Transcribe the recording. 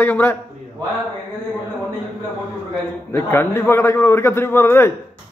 கிடைக்கும் ப்ரோ. கண்டிப்பா கிடைக்கும் ப்ரோ. ஒருக்கா திரும்பி போறது.